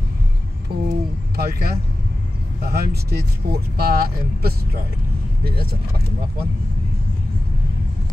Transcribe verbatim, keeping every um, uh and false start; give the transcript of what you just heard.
Pool, poker, the Homestead Sports Bar and Bistro. Yeah, that's a fucking rough one.